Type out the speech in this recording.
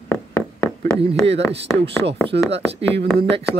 But you can hear that it's still soft, so that's even the next